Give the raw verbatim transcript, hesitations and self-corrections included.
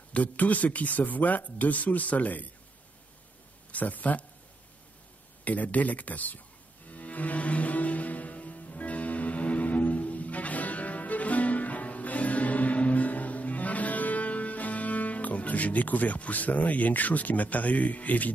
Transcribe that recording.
De tout ce qui se voit dessous le soleil. Sa fin est la délectation. Quand j'ai découvert Poussin, il y a une chose qui m'a paru évidente.